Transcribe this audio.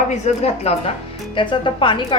भिजत घातला होता, त्याचं आता पाणी.